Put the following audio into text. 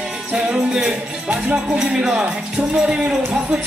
자, 여러분들 마지막 곡입니다. 손머리 위로 박수.